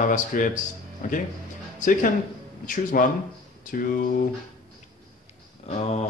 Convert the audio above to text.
JavaScript. Okay, so you can choose one to.